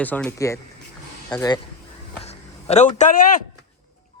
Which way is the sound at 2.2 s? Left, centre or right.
Centre.